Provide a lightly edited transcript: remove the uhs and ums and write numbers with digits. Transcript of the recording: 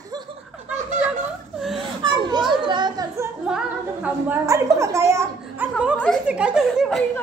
Ang bisi tra kalsa. Hambai. Ani bwkha kaya. Ani bohok simi se kaisa se.